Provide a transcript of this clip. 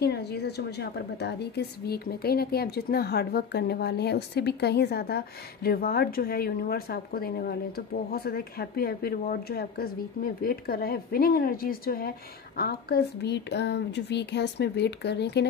Energies है जो मुझे यहाँ पर बता रही है कि इस वीक में कहीं ना कहीं आप जितना हार्डवर्क करने वाले हैं उससे भी कहीं ज़्यादा रिवार्ड जो है यूनिवर्स आपको देने वाले हैं। तो बहुत ज़्यादा एक happy happy reward जो है आपका इस वीक में वेट कर रहा है। विनिंग एनर्जीज जो है आपका इस वीक जो वीक है उसमें वेट कर रहे हैं। कहीं ना।